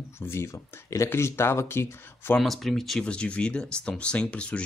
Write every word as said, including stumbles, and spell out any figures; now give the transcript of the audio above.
viva. Ele acreditava que formas primitivas de vida estão sempre surgindo.